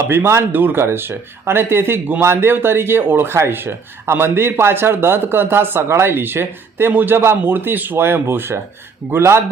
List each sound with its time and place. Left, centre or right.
0.1 s speech: right